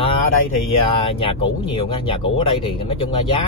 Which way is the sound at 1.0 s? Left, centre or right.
Left.